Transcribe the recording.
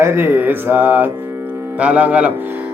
രി സ. നാലാം കാലം.